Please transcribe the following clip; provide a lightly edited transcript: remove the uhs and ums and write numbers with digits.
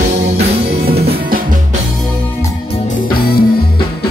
(no speech)